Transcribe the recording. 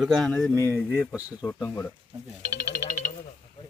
అనేది మేము ఇదే ఫస్ట్ చూడటం కూడా.